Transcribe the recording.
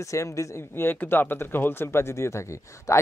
Same ইয়ে কিন্তু আপনাদেরকে হোলসেল প্রাইসে দিয়ে থাকি। তো।